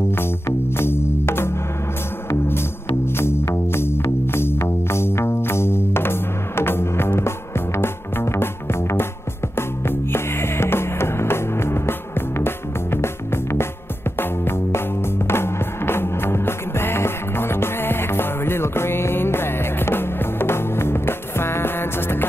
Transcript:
Looking back on the track for a little greenback. Got to find just a